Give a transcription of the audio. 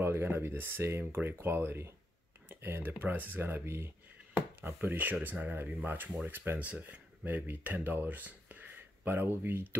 Probably gonna be the same great quality, and the price is gonna be, I'm pretty sure it's not gonna be much more expensive, maybe $10. But I will be